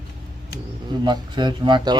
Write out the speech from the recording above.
คือมักเสือมัก